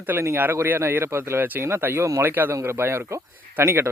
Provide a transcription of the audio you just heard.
நீங்கள் அரைக்குறையான ஈரப்பதத்தில் வச்சிங்கன்னா தையோ முளைக்காதங்கிற பயம் இருக்கும். தண்ணி கட்ட.